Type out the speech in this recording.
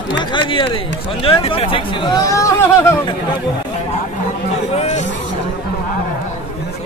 খা গিয়া রে সঞ্জয়ের বাপ ঠিক ছিল।